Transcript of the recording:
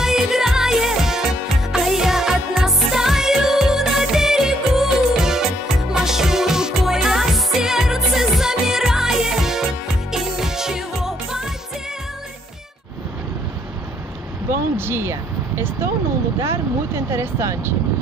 Bom dia! Estou num lugar muito interessante.